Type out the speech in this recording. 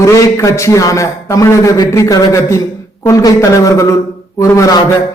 ஒரே கட்சியான தமிழக வெற்றி கழகத்தின் கொள்கை தலைவர்களுள் ஒருவராக.